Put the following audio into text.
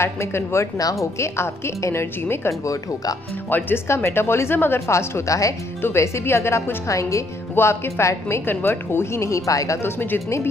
में कन्वर्ट ना होके आपके एनर्जी में कन्वर्ट होगा। और जिसका मेटाबॉलिज्म अगर फास्ट होता है तो वैसे भी अगर आप कुछ खाएंगे वो आपके फैट में कन्वर्ट हो ही नहीं पाएगा, तो उसमें जितने भी